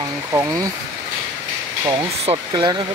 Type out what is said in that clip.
ของสดกันแล้วนะครับ